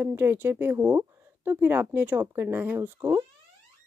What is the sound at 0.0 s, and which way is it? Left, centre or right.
Speech, right.